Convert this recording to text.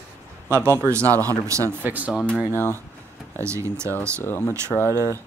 My bumper's not 100% fixed on right now, as you can tell, so I'm gonna try to